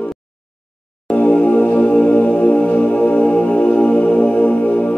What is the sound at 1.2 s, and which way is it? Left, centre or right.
Music, left.